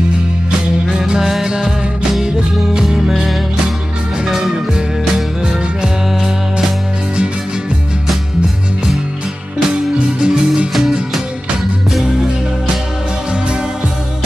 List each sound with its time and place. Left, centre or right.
0.8 s music: centre
4.3 s music: centre
10.2 s music: right